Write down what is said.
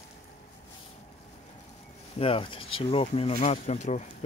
Ia uite, ce loc minunat pentru